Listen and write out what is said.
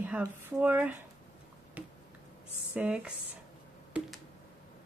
We have 4, 6,